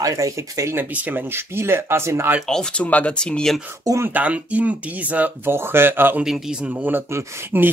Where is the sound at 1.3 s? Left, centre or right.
Right.